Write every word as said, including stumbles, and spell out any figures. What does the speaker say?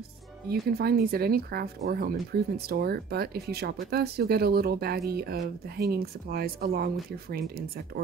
You can find these at any craft or home improvement store, but if you shop with us, you'll get a little baggie of the hanging supplies along with your framed insect.